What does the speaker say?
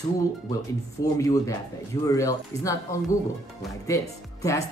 Tool will inform you that the URL is not on Google, like this. Test.